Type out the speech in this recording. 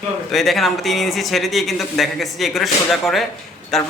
তো এই দেখেন আমরা 3 ইঞ্চি ছেড়ে দিয়ে কিন্তু দেখা গেছে যে এ করে সোজা করে তারপর।